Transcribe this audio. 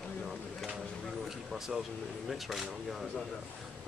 I think we're gonna keep ourselves in the mix right now. We got.